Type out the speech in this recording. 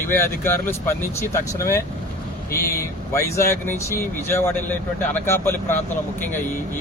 highway అధికారులు స్పందించి తక్షణమే ఈ వైజాగ్ నుంచి విజయవాడ వెళ్ళేటువంటి అనకాపల్లి ప్రాంతంలో ముఖ్యంగా ఈ